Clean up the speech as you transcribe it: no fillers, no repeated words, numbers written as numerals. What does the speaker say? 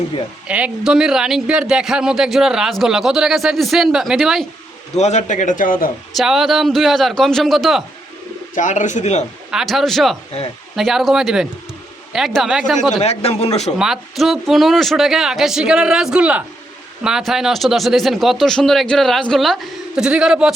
Pair. একদমই running pair, দেখার মতো এক জোড়া রাসগোল্লা। কত টাকা চাই দিচ্ছেন মেহেদি ভাই? 2000 টাকা এটা চাওয়া দাম। চাওয়া দাম 2000, কম সম কত? 1800 দিলাম। 1800? হ্যাঁ। নাকি আরো কমাই দিবেন? একদম একদম কত? একদম 1500। মাত্র 1500 টাকায় আকাশি কালার রাসগোল্লা। মাথায় নষ্ট। দর্শক দেখছেন কত সুন্দর এক জোড়া রাসগোল্লা। তো যদি কারো।